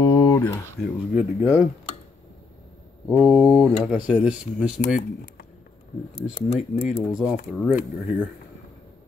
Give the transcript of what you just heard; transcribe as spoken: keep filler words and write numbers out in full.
Oh, yeah, it was good to go. Oh, like I said, this this meat, this meat needle is off the Richter here.